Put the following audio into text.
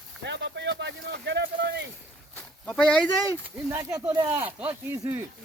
લે બપૈયો બાજીનો ઘેરે પેલો નહીં. બપાઈ આવી જઈ. એમ ના કહેતો લે, તો કી છે.